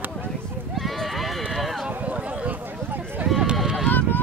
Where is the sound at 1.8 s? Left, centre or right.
Right.